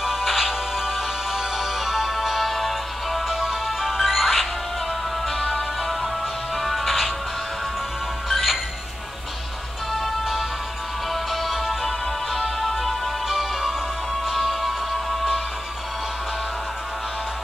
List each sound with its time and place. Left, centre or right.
0.0 s music: centre
6.5 s music: centre
8.3 s music: centre
11.3 s music: centre